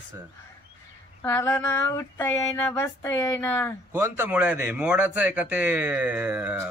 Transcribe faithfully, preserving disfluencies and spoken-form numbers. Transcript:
असं. मला ना उठता येईना, बसता येईना. कोणतं मुळ्यात आहे? मोडाचं आहे का ते?